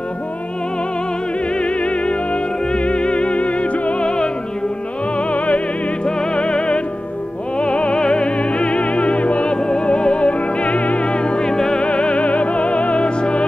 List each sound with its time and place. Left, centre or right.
1.5 s music: left
5.1 s music: left
11.8 s music: left